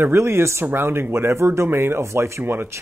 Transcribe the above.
It really is surrounding whatever domain of life you want to